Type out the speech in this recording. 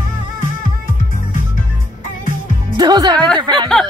Those outfits are fabulous.